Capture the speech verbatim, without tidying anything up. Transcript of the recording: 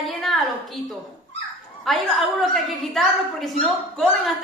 Llena a los quito. Hay algunos que hay que quitarlos porque si no comen hasta.